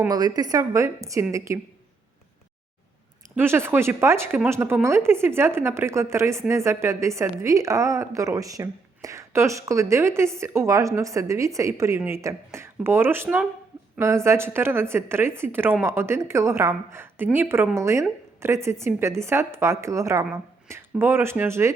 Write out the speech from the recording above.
Помилитися в цінники. Дуже схожі пачки, можна помилитися і взяти, наприклад, рис не за 52, а дорожче. Тож, коли дивитесь, уважно все дивіться і порівнюйте. Борошно за 14,30 Рома 1 кг, Дніпромлин 37,50 2 кг. Борошно.